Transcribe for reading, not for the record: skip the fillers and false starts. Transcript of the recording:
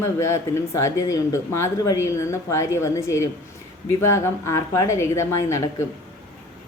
വിവാഹത്തിനും സാധ്യതയുണ്ട്. മാതൃവഴിയിൽ നിന്ന് ഭാര്യ വന്നു ചേരും. വിവാഹം ആർഭാടരഹിതമായി നടക്കും.